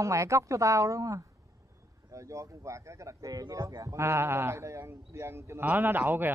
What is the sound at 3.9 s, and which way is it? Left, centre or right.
Speech, right.